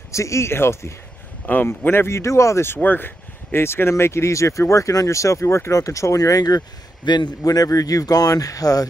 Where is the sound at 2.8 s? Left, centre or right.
Left.